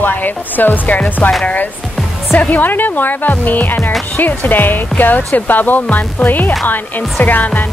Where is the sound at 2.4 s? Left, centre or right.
Left.